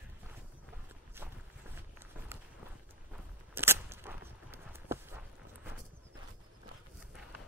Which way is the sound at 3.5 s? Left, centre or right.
Centre.